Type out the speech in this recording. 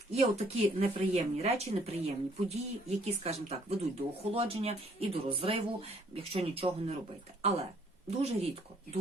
Є отакі неприємні речі, неприємні події, які, скажімо так, ведуть до охолодження і до розриву, якщо нічого не робити. Але дуже рідко.